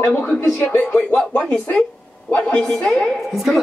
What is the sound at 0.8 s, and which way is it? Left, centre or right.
Speech, left.